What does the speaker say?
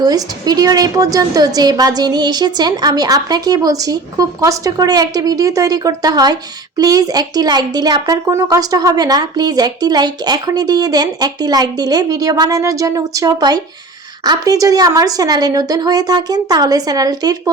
Request, ভিডিওর এই পর্যন্ত যে বা যিনি এসেছেন, আমি আপনাকেই বলছি, খুব কষ্ট করে একটি ভিডিও তৈরি করতে হয়। প্লিজ একটি লাইক দিলে আপনার কোনো কষ্ট হবে না। প্লিজ একটি লাইক এখনই দিয়ে দেন। একটি লাইক দিলে ভিডিও বানানোর জন্য উৎসাহ পাই। আপনি যদি আমার চ্যানেলে নতুন হয়ে থাকেন, তাহলে চ্যানেলটির